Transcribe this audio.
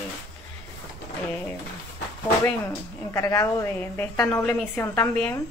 Joven encargado de esta noble misión también.